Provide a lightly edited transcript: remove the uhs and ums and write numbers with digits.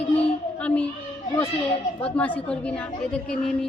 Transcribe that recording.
নি আমি বসে বদমাশি করবি না, এদেরকে নিয়ে নি।